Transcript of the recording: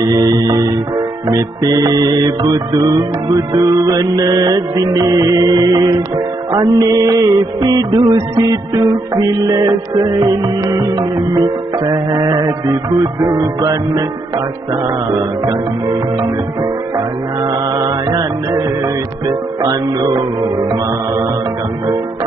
මෙතේ බුදු බුදු වන දිනේ අනේ පිඩු සිටු විලස එන්නෙමි පැහැදි බුදු බණ අසා ගන්න. ගලා යන විට අනෝමා ගඟ.